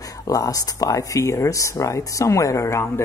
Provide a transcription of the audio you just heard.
last 5 years, right? Somewhere around.